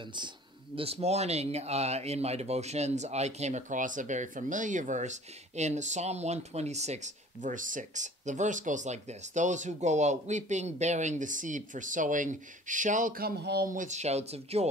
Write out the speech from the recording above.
This morning in my devotions, I came across a very familiar verse in Psalm 126, verse 6. The verse goes like this: Those who go out weeping, bearing the seed for sowing, shall come home with shouts of joy.